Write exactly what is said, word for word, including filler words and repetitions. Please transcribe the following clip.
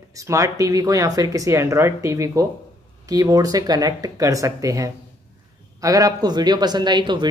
Smart TV को या फिर किसी एंड्रॉयड टीवी को कीबोर्ड से कनेक्ट कर सकते हैं। अगर आपको वीडियो पसंद आई तो।